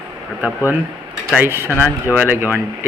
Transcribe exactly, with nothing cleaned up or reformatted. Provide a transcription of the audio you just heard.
आता आपण काही क्षणात जेवायला घेऊ आणि.